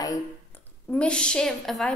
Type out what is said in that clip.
mexer, vai